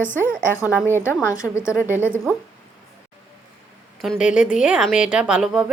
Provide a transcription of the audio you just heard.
এখন আমি এটা মাংসের ভিতরে ঢেলে দিব। এখন ঢেলে দিয়ে আমি এটা ভালোভাবে।